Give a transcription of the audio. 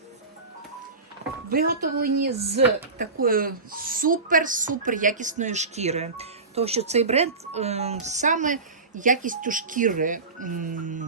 Виготовлені з такою супер-супер якісною шкірою. Тому що цей бренд саме якістю шкіри.